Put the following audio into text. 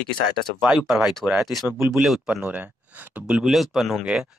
की सहायता से वायु प्रवाहित हो रहा है तो इसमें बुलबुले उत्पन्न हो रहे हैं। तो बुलबुले उत्पन्न होंगे।